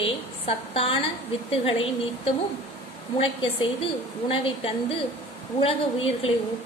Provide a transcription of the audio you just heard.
சத்தான வித்துகளை நித்தமும் முளைக்க செய்து உணவை தந்து உலக உயிர்களை.